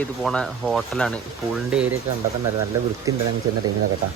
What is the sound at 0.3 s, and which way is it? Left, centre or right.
Speech, centre.